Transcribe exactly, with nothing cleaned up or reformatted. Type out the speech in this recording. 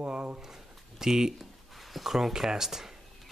Out the Chromecast.